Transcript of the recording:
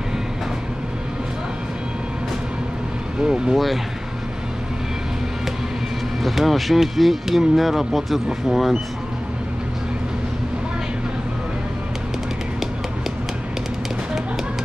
О, бой. Кафе машините им не работят в момента.